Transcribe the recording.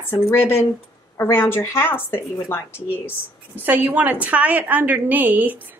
Some ribbon around your house that you would like to use. So you want to tie it underneath.